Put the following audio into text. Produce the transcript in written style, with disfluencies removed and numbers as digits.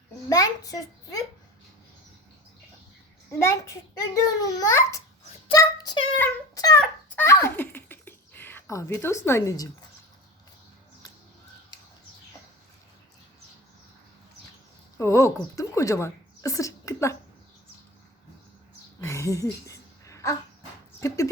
Ben sütlü dondurma çok seviyorum, çok çok. Afiyet olsun anneciğim. Oo, koptu mu kocaman? Isır, kıtla. Ah. Kıt kıt.